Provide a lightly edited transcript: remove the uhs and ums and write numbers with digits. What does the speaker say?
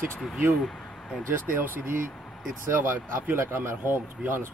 View, and just the LCD itself, I feel like I'm at home, to be honest.